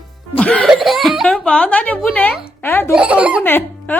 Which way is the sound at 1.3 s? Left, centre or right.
Left.